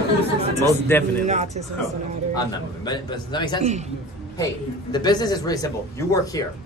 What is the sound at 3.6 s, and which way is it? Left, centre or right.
Speech, right.